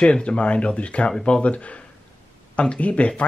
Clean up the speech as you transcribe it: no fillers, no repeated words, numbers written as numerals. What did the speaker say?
Changed their mind or they just can't be bothered. And eBay